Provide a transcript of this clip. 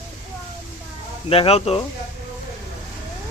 দেখাও তো।